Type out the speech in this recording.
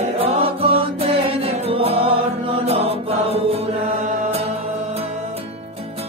Con te nel cuore non ho paura.